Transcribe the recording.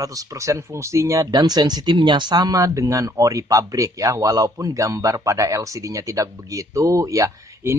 100% fungsinya dan sensitifnya sama dengan ori pabrik ya, walaupun gambar pada LCD-nya tidak begitu ya. Ini.